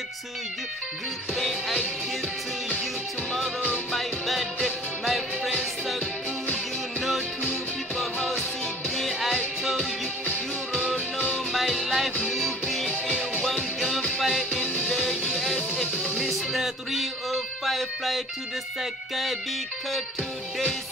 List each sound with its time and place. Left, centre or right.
3.9 s music: centre
8.2 s music: left
8.9 s music: centre
9.6 s music: centre
10.2 s music: left
11.3 s music: centre
14.2 s music: centre
14.6 s music: left
16.3 s music: centre